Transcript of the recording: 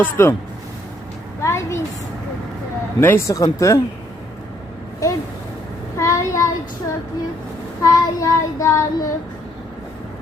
Dostum. Var bir sıkıntı. Ne sıkıntı? Hep her yer çöplük, her yer dağınık.